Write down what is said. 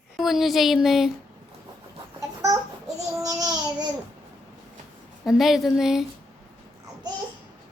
കുഞ്ഞു ചെയ്യുന്നേ? അപ്പോ ഇതിങ്ങനെ എഴുതുന്നു. എന്താ എഴുതുന്നേ? അത്.